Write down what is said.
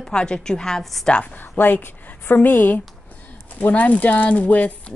Project, you have stuff. Like for me, when I'm done with